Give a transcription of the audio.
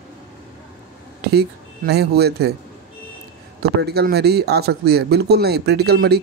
ठीक नहीं हुए थे, तो प्रैक्टिकल में री आ सकती है? बिल्कुल नहीं, प्रैक्टिकल में री।